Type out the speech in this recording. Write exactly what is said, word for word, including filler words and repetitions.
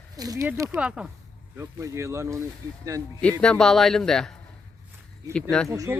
Onu bir yere döküyor Hakan. Dökme diye lan onu ipten bir şey. İpten bağlayalım da. İpten. Biliyor.